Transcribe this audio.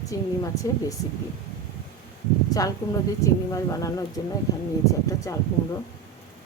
চিংড়ি মাছের রেসিপি। চাল কুমড়ো দিয়ে চিংড়ি মাছ বানানোর জন্য এখানে নিয়েছি একটা চাল কুমড়ো।